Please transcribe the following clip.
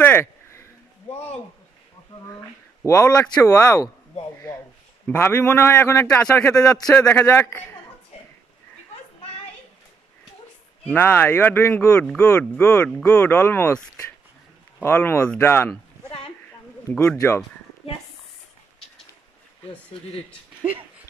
Wow লাগছে, wow. ভাবি মনে হয় এখন একটা আচার খেতে যাচ্ছে, দেখা যাক। না, you are doing good, good, good, good, almost, almost done. Good job. Yes. Yes, we did it.